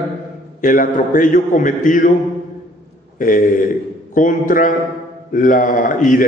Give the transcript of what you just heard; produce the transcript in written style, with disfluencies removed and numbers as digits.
El atropello cometido contra la